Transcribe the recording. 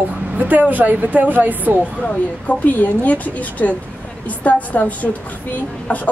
Wytężaj, wytężaj słuch. Zbroję, kopije, miecz i szczyt. I stać tam wśród krwi, aż.